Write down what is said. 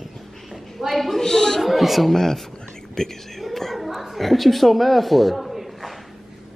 Like, what you so mad for? That nigga big as hell, bro. What you so mad for?